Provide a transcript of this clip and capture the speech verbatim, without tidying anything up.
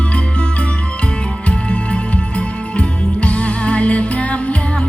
ลีลาเลิกงามยาม